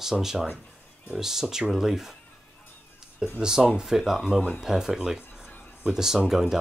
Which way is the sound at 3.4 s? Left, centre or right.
Centre.